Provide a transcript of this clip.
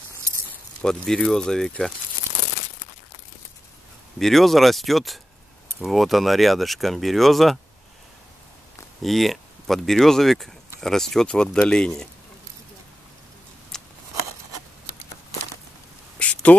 Подберезовика. Береза растет, вот она рядышком береза, и подберезовик растет в отдалении. Что